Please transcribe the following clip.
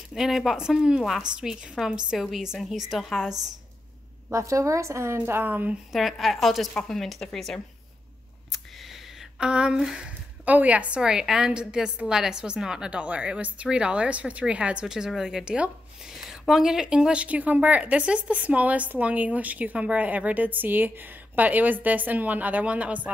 And I bought some last week from Sobeys, and he still has leftovers, and I'll just pop them into the freezer. Oh yeah, sorry. And this lettuce was not $1. It was $3 for 3 heads, which is a really good deal. Long English cucumber. This is the smallest long English cucumber I ever did see, but it was this and one other one that was